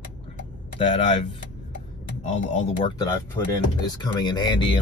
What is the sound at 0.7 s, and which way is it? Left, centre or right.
Speech, centre.